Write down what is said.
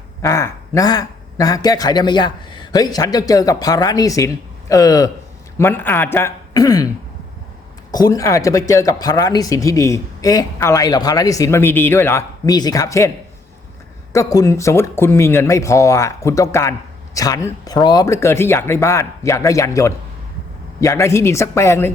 นะฮะแก้ไขได้ไม่ยากเฮ้ยฉันจะเจอกับภาระหนี้สิน มันอาจจะ คุณอาจจะไปเจอกับภาระหนี้สินที่ดี เอ๊ะ อะไรเหรอภาระหนี้สินมันมีดีด้วยเหรอ มีสิครับ เช่น ก็คุณสมมติคุณมีเงินไม่พอคุณต้องการฉันพร้อมเหลือเกินที่อยากได้บ้าน อยากได้ยานยนต์ อยากได้ที่ดินสักแปลงหนึ่ง